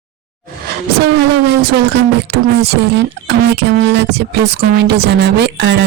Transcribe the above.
So hello guys, welcome back to my channel. আমায় কেমন লাগছে প্লিজ কমেন্টে জানাবে। আর